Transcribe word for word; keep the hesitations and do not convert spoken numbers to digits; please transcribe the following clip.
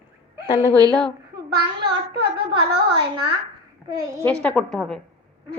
তাহলে হইল? বাংলা অর্থ অত ভালো হয় না তো। চেষ্টা করতে হবে।